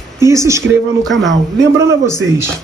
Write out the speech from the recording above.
E se inscreva no canal. Lembrando a vocês,